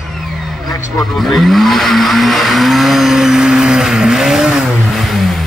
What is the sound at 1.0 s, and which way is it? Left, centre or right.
Vehicle, centre.